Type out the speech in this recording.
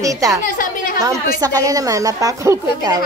Tita. Maumpisa ka na naman, mapakol ko ikaw.